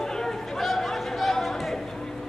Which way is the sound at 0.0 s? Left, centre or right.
Centre.